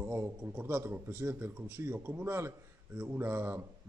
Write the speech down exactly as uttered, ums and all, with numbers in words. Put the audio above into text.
Ho concordato col Presidente del Consiglio Comunale una